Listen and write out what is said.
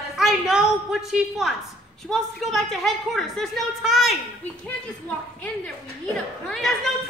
I know what Chief wants. She wants to go back to headquarters. There's no time. We can't just walk in there. We need a plan. There's no